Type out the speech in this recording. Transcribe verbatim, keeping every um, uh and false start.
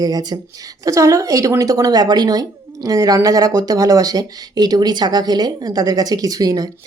গেছে। তো চলো, এইটুকুনি তো কোনো ব্যাপারই নয়। রান্না যারা করতে ভালোবাসে, এইটুকুনি ছাঁকা খেলে তাদের কাছে কিছুই নয়।